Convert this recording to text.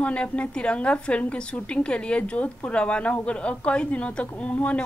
उन्होंने अपने तिरंगा फिल्म की शूटिंग के लिए जोधपुर रवाना हो गए और कई दिनों तक उन्होंने।